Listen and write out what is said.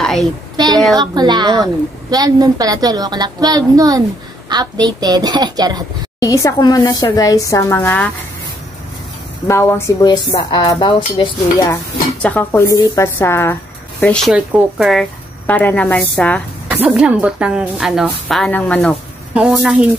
Ay 12 o'clock. Noon. 12 noon pala, 12 o'clock. 12 noon. Updated. Charot. Igisa ko muna siya guys sa mga bawang sibuyas, luya. Tsaka ko ililipat sa pressure cooker para naman sa paglambot ng paa ng manok. Unahin.